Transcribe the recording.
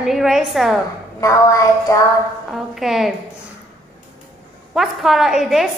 Eraser? No, I don't. Okay. What color is this?